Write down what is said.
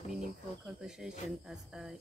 Meaningful conversation as I